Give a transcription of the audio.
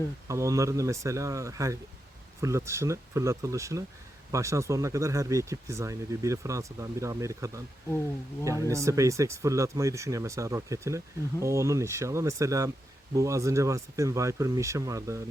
Ama onların da mesela her fırlatılışını baştan sonuna kadar her bir ekip dizayn ediyor. Biri Fransa'dan, biri Amerika'dan. Oo, var Yani SpaceX fırlatmayı düşünüyor mesela roketini. O onun işi ama mesela bu az önce bahsettiğim Viper Mission vardı.